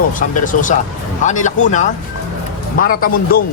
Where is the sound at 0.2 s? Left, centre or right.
Left.